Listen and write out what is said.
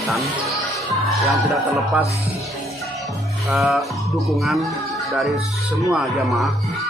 Yang tidak terlepas dukungan dari semua jamaah.